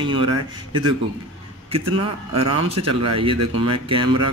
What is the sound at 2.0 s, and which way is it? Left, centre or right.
A man's voice, centre.